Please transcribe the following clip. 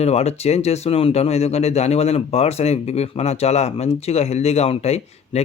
Water change చేస్తూనే ఉంటాను. ఎందుకంటే దానివల్ల బర్డ్స్ అనేవి మన చాలా మంచిగా హెల్తీగా ఉంటాయి.